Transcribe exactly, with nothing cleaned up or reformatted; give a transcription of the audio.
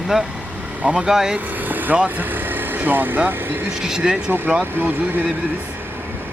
Ama gayet rahatım şu anda. üç kişi de çok rahat yolculuk edebiliriz.